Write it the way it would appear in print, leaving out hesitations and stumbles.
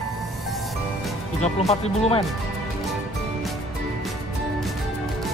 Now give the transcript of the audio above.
34.000 lumen.